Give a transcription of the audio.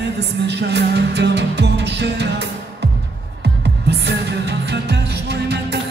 מרצדס משנה את המקום שלה. בסדר החדש רואים את.